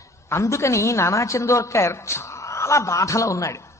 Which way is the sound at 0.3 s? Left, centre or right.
Left.